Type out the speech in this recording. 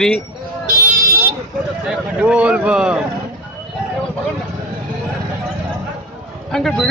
बोल बम।